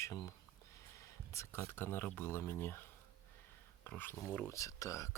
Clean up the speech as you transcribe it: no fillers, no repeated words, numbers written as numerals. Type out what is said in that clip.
Общем, цикадка наробила мені в прошлому році. Так.